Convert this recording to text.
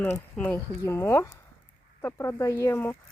Ми їмо та продаємо.